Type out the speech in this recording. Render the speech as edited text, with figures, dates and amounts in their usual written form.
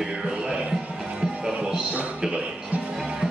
Your left. Couple circulate.